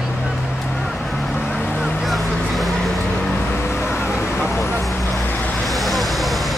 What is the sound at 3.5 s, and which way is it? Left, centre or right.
Vehicle, left.